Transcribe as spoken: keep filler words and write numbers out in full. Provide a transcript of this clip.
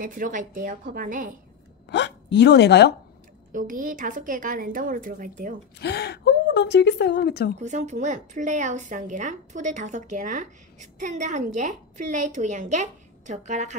들어가 있대요, 컵 안에. 헉? 이런 애가요? 여기 다섯 개가 랜덤으로 들어가 있대요. 오, 너무 재밌겠어요. 그쵸? 구성품은 playhouse 한 개랑 포대 다섯 개랑 스탠드 한 개, 플레이 토이 한 개, 젓가락.